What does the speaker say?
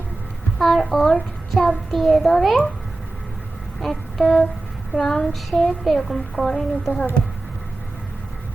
আর alt চাপ দিয়ে ধরে একটা রাউন্ড শেপ এরকম করে নিতে হবে।